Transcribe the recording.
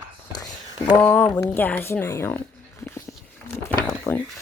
이거 뭔지 아시나요? 여러분?